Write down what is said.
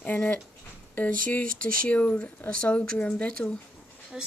And it is used to shield a soldier in battle.